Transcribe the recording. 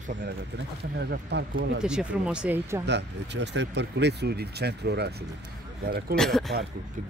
Amenajat, înainte s-a amenajat parcul ăla. Uite ce frumos e aici. Da, deci ăsta e parculețul din centrul orașului. Dar acolo era parcul, când